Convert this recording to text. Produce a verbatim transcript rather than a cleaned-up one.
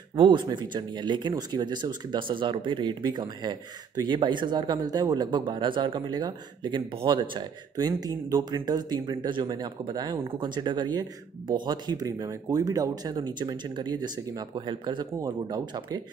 वो उसमें फीचर नहीं है, लेकिन उसकी वजह से उसके दस हज़ार रुपये रेट भी कम है। तो ये बाईस हज़ार का मिलता है, वो लगभग बारह हज़ार का मिलेगा, लेकिन बहुत अच्छा है। तो इन तीन दो प्रिंटर्स तीन प्रिंटर्स जो मैंने आपको बताया उनको कंसिडर करिए, बहुत ही प्रीमियम है। कोई भी डाउट्स हैं तो नीचे मेंशन करिए जिससे कि मैं आपको हेल्प कर सकूँ और वो डाउट्स आपके।